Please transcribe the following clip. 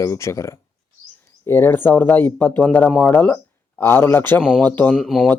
ವೀಕ್ಷಕರೇ. 2021ರ ಮಾಡಲ್, 6,31.